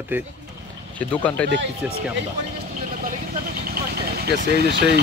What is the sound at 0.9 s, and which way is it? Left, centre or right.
A man's voice, centre.